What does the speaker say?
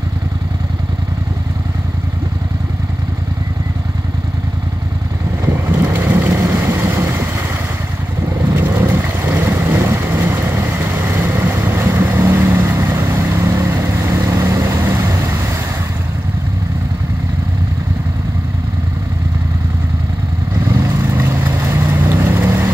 (no speech)